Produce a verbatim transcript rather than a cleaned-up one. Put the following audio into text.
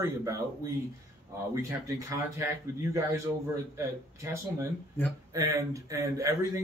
About. We uh, we kept in contact with you guys over at, at Kesselman. Yep. And and everything.